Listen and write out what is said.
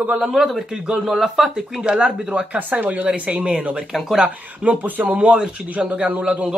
Gol annullato perché il gol non l'ha fatto e quindi all'arbitro a Cassai voglio dare 6 meno, perché ancora non possiamo muoverci dicendo che ha annullato un gol.